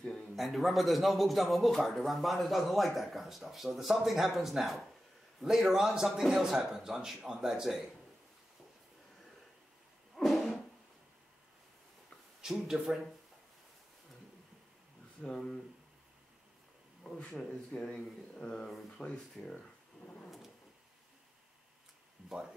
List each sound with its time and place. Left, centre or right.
0.4 s a man's voice: centre
10.1 s a sound: centre
12.4 s a man's voice: centre
15.2 s speech: centre
17.0 s speech: centre
19.0 s a man's voice: centre
19.4 s a man's voice: centre
20.2 s a sound: centre